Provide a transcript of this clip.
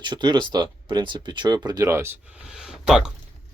400, в принципі, чого я придираюсь. Так.